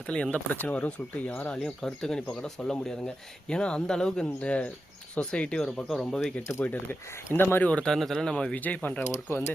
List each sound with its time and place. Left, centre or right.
0.3 s speech: left; by 6.3 s centre
6.7 s speech: left
7.6 s speech: centre
7.9 s speech: centre
8.5 s speech: left